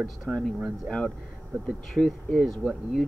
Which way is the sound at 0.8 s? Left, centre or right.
Centre.